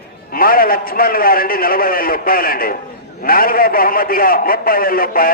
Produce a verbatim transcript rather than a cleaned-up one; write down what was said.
మాల లక్ష్మణ్ గారండి, నలభై వేల రూపాయలండి. నాలుగో బహుమతిగా ముప్పై వేల రూపాయలు.